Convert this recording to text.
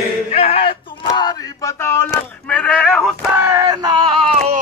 ये है तुम्हारी बदौलत मेरे हुसैन आओ।